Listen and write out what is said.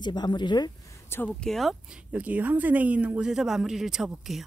이제 마무리를 쳐볼게요. 여기 황새냉이 있는 곳에서 마무리를 쳐볼게요.